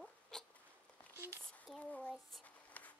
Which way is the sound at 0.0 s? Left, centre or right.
Centre.